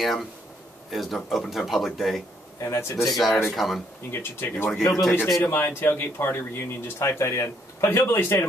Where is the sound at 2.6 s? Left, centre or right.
Left.